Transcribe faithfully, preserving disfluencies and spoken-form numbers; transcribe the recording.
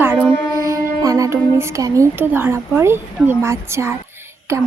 কারণ অ্যানাটমি স্ক্যানেই তো ধরা পড়ে যে বাচ্চার কেমন।